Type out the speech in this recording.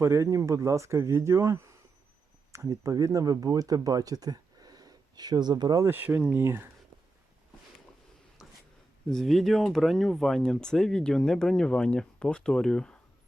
Попереднім, будь ласка, відео. Відповідно, ви будете бачити, що забрали, що ні. З відео бронюванням. Це відео не бронювання, повторюю.